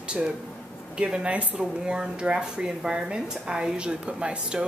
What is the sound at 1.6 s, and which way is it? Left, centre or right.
Speech, centre.